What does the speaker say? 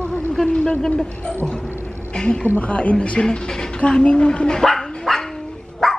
Ang ganda, ganda. Oh, ayan, kumakain na sila. Kanin yung kinakain niya.